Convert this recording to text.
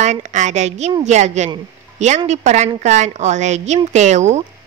Ada Kim Jagen yang diperankan oleh Kim Tae.